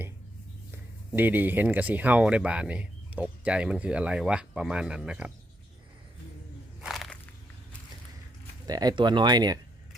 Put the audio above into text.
ดีๆ เห็นกับสีเห่าได้บาทนี่ตกใจมันคืออะไรวะประมาณนั้นนะครับ แต่ไอตัวน้อยเนี่ย